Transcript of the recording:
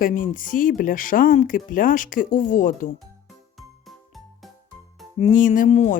Камінці, бляшанки, пляшки у воду? Ні, не можна.